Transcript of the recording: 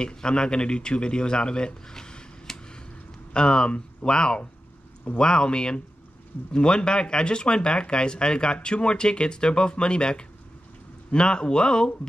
I'm not going to do two videos out of it. Wow. Wow, man. One back. I just went back, guys. I got two more tickets. They're both money back. Not whoa.